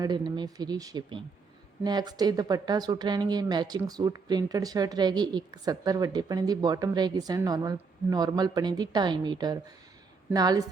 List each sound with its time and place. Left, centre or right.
0.0 s speech: centre